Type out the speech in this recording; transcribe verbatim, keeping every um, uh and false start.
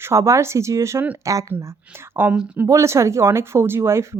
সবার সিচুয়েশন এক না। বলেছো আর কি অনেক ফৌজি ওয়াইফ।